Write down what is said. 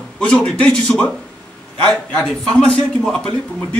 Aujourd'hui, tey ci suba, y a des pharmaciens qui m'ont appelé pour me dire.